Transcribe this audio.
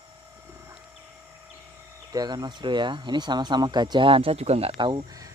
Beda kan Mas Bro ya. Ini sama-sama gajahan. Saya juga nggak tahu.